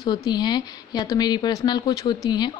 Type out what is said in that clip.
होती हैं या तो मेरी पर्सनल कुछ होती हैं।